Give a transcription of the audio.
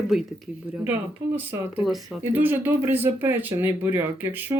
Рябий такий буряк. Да, полосатий. Полосатий. І дуже добре запечений буряк. Якщо